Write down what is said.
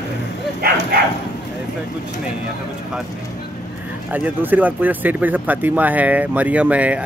ऐसा कुछ नहीं, ऐसा कुछ खास नहीं। अच्छा, दूसरी बात पूछे, सेट पे जैसे फातिमा है, मरियम है।